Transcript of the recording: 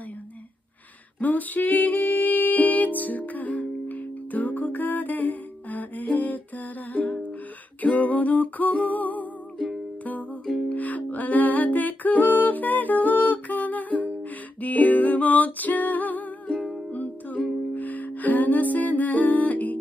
よね。もしいつかどこかで会えたら、今日のこと笑ってくれるかな。理由もちゃんと話せない。